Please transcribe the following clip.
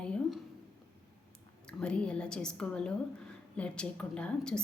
మరి ఎలా చేసుకోవాలో లేట్ చేయకుండా.